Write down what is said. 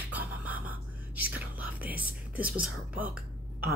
Call my mama. She's gonna love this. This was her book.